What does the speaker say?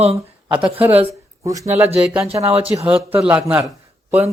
मग आता खरंच कृष्णाला जयकांतच्या नावाची हळद तर लागणार, पण.